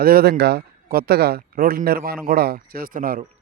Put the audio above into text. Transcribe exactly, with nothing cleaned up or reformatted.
అదేవిధంగా కొత్తగా రోడ్ల నిర్మాణం కూడా చేస్తున్నారు.